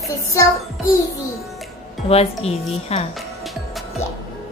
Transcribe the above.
It's so easy. It was easy, huh? Yeah.